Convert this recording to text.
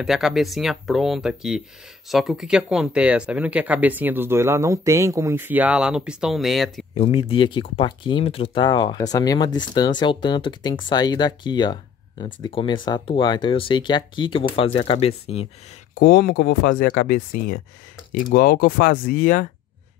Até a cabecinha pronta aqui. Só que o que que acontece? Tá vendo que a cabecinha dos dois lá não tem como enfiar lá no pistão net? Eu medi aqui com o paquímetro, tá? Ó, essa mesma distância é o tanto que tem que sair daqui, ó, antes de começar a atuar. Então eu sei que é aqui que eu vou fazer a cabecinha. Como que eu vou fazer a cabecinha? Igual que eu fazia.